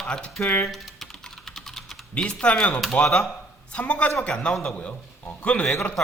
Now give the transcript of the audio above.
Article list 하면 뭐하다? 3번까지밖에 안 나온다고요. 그건 왜 그렇다?